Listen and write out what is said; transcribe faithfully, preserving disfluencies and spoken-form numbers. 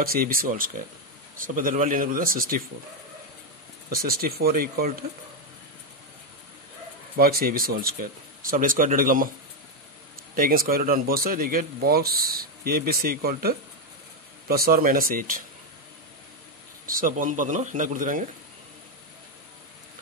A B C whole square. So இப்போ இதோட value என்ன கொடுத்தா sixty four. இப்போ sixty four equal to box A B C whole square. So அப்படியே square எடுக்கலாமா? Taking square root on both side, you get box A B C equal to plus or minus eight. So அப்போ வந்து பார்த்தோன்னா என்ன கொடுத்துருக்காங்க?